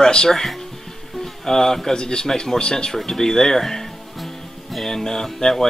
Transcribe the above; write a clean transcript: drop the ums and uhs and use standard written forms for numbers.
Dresser, because it just makes more sense for it to be there, and that way.